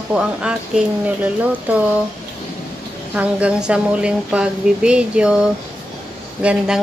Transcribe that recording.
Po ang aking niluluto. Hanggang sa muling pagbibideo. Gandang